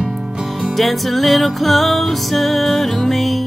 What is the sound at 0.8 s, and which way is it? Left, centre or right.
Music, centre.